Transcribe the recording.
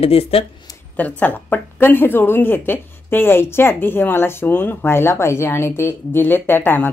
दिसतात. तर चला पटकन हे जोडून घेते, ते यायच्या आधी हे मला शिवून व्हायला पाहिजे आणि ते दिले त्या टायमात.